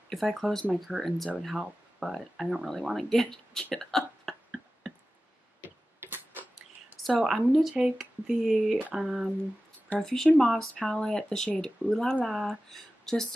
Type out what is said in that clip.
If I close my curtains, it would help, but I don't really want to get up. So I'm going to take the Profusion Mauves palette, the shade Ooh La La, just